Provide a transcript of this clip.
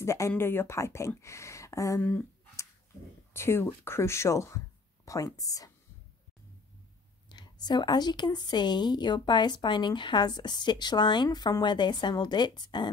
The end of your piping. Two crucial points. So as you can see, your bias binding has a stitch line from where they assembled it.